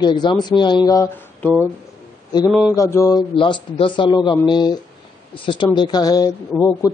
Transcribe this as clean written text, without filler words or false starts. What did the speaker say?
Exams में आएगा। तो इग्नू का जो लास्ट 10 सालों का हमने सिस्टम देखा है वो कुछ।